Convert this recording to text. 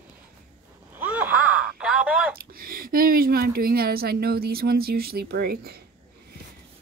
Yeehaw, cowboy! The only reason why I'm doing that is I know these ones usually break.